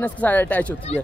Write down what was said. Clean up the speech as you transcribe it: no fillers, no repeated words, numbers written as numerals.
इसके साथ अटैच होती है।